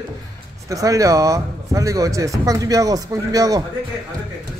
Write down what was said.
스텝 살려. 살리고, 그렇지. 스빵 준비하고, 스빵 준비하고. 가볍게, 가볍게.